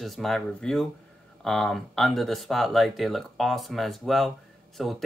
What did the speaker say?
Just my review. Under the spotlight, they look awesome as well. So.